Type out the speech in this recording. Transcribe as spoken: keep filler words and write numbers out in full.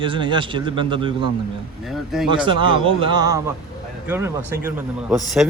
Gözüne yaş geldi, ben de duygulandım ya. Nereden Baksana ha vallahi ha, ha bak. Görmüyor musun? Bak sen görmedin bak. O sev.